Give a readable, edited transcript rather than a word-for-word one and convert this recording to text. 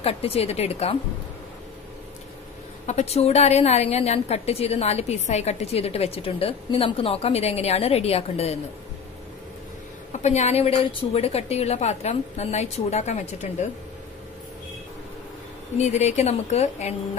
Cut ചെയ്തിട്ട് എടുക്കാം. അപ്പൊ ചൂടാറിയ നാരങ്ങ ഞാൻ കട്ട് ചെയ്ത് 4 പീസായി കട്ട് ചെയ്തിട്ട് വെച്ചിട്ടുണ്ട്. ഇനി നമുക്ക് നോക്കാം ഇതെങ്ങനെയാണ് റെഡിയാക്കേണ്ടതെന്ന്. അപ്പൊ ഞാനിവിടെ ഒരു ചുവട് കട്ടിയുള്ള പാത്രം നന്നായി ചൂടാക്കാൻ വെച്ചിട്ടുണ്ട്. ഇനി ഇതിലേക്ക് നമുക്ക് എണ്ണ